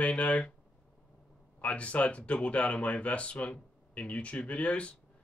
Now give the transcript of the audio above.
May know, I decided to double down on my investment in YouTube videos.